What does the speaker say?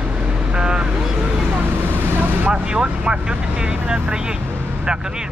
Mafioții se elimină între ei. Dacă nu ești